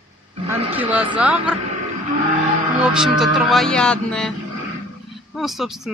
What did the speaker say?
Анкилозавр. В общем-то, травоядная. Ну, собственно,